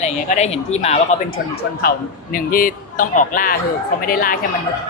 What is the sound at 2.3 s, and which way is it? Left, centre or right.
Speech, centre.